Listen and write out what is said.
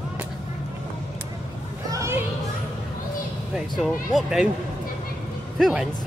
Right, so lockdown, 2 wins.